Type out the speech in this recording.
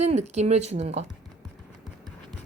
느낌을 주는 것.